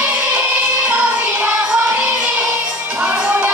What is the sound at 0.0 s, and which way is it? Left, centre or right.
Music, right.